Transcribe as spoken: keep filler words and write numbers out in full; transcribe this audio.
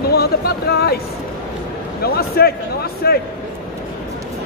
Não anda pra trás. Não aceita, não aceita.